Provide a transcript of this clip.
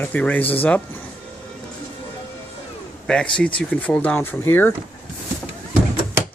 Raises up. Back seats you can fold down from here.